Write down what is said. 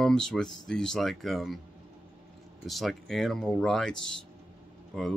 Comes with these like this like animal rights or